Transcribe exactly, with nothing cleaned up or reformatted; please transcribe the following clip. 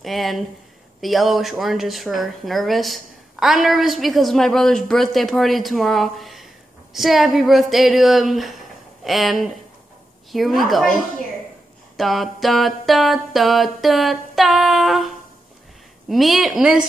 And the yellowish orange is for nervous. I'm nervous because of my brother's birthday party tomorrow. Say happy birthday to him. And here we go. Right here. Da da da da da da. Meet Miss.